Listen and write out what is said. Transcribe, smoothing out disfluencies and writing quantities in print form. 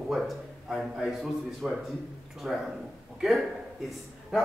What? An isosceles what? Triangle. Okay? Yes. Now.